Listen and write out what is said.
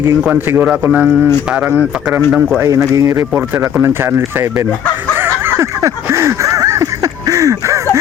Naging kwan siguro ako ng parang pakiramdam ko ay naging reporter ako ng Channel 7.